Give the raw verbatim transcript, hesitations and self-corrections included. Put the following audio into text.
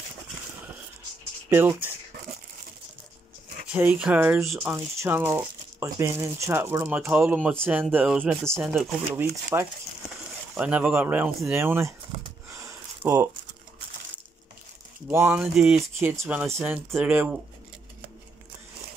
built K cars on his channel. I've been in chat with him. I told him I'd send it. I was meant to send it a couple of weeks back. I never got round to doing it. But one of these kits, when I sent it out,